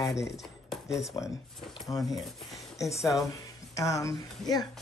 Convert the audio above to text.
Added this one on here. And so, yeah.